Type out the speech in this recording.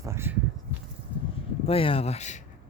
Var. Bayağı var.